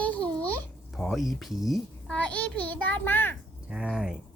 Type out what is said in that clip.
หี ผออีผี พออีผีเดินมา ใช่